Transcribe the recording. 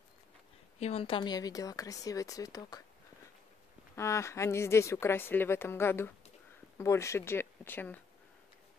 И вон там я видела красивый цветок. А, они здесь украсили в этом году больше, чем.